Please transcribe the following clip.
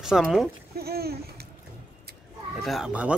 আম্মু, এটা বাবা।